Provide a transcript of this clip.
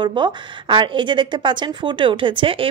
করব। আর এই যে দেখতে পাচ্ছেন ফুটে উঠেছে। এই